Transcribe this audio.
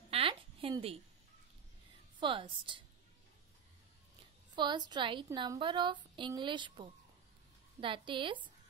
and Hindi. First write number of English book, that is